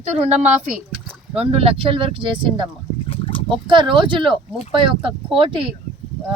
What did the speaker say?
రుణమాఫీ 2 లక్షల వరకు చేసిండమ్మ. ఒక్క రోజులో 31 కోటి.